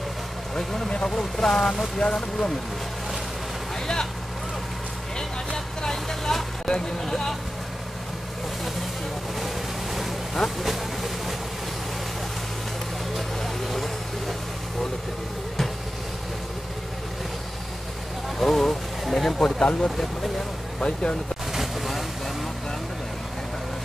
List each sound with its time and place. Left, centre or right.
0.6 s speech: centre
3.8 s vehicle: centre
5.8 s vehicle: centre
10.6 s vehicle: centre
13.4 s vehicle: centre
18.4 s speech: centre
19.3 s speech: left
21.5 s vehicle: centre